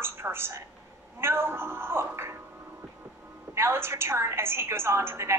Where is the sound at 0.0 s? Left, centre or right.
Right.